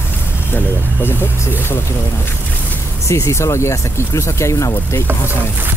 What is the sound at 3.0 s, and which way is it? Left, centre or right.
Speech, left.